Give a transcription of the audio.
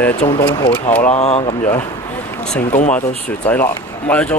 中東鋪頭啦，咁樣成功買到薯仔啦，買咗。